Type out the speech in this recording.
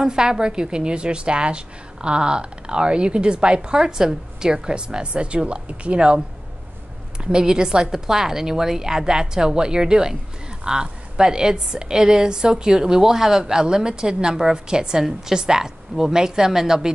Fabric, you can use your stash, or you can just buy parts of Dear Christmas that you like. You know, maybe you just like the plaid and you want to add that to what you're doing. But it is so cute. We will have a limited number of kits, and just that. We'll make them and they'll be